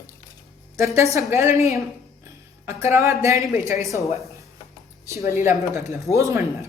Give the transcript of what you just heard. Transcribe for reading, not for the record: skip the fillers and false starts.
तर त्या सगळ्याजणी 11वा अध्याय आणि 42वा शिवलीलामृतातल्या रोज म्हणणार.